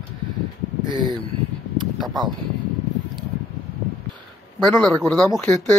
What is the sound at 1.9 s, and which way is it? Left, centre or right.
Speech, centre.